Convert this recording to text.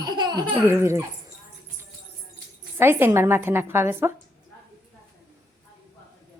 ઊભી રહી, ઊભી રહી. સહી સહી મારા માથે નાખવા આવે છે હો.